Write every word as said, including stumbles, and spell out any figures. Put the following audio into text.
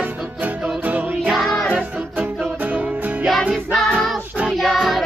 Ту-ту-ту-ду, я расту, ту-ту-ду, я не знал, что я.